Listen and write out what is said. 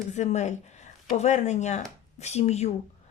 Земель, повернення в сім'ю.